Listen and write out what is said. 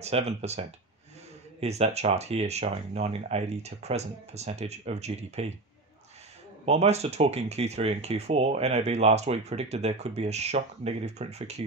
7%. Here's that chart here showing 1980 to present percentage of GDP. While most are talking Q3 and Q4, NAB last week predicted there could be a shock negative print for Q.